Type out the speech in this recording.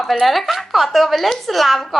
ไปแล้วนะคะ ขอตัวไปเล่นสลามก่อน